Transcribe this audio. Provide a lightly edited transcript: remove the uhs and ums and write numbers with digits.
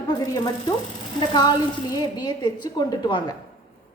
பகுதியை மட்டும் இந்த 1/4 இன்ச்லேயே எப்படியே தைச்சு கொண்டுட்டு வாங்க.